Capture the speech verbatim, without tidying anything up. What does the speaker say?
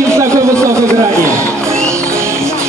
В такой высокой грани.